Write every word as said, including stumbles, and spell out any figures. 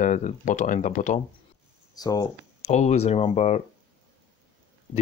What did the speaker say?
bottom in the bottom. So always remember.